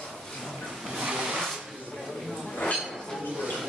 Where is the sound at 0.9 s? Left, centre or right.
Centre.